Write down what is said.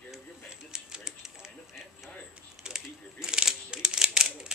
Care of your maintenance, brakes, alignment, and tires. They'll keep your vehicle safe, reliable.